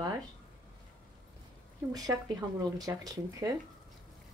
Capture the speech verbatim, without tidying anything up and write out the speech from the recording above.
Var. Yumuşak bir hamur olacak çünkü.